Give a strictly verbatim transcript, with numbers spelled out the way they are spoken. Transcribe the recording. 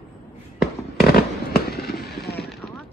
Nè, đó.